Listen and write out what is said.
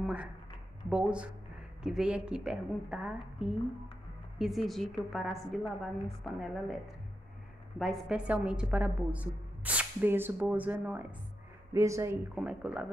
Bozo, que veio aqui perguntar e exigir que eu parasse de lavar minhas panelas elétricas. Vai especialmente para Bozo. Beijo, Bozo, é nóis. Veja aí como é que eu lavo.